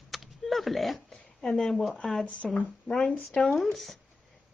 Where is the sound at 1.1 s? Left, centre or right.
Left.